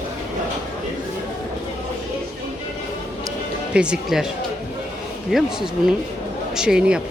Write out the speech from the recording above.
Pezikler. Biliyor musunuz bunun şeyini yap.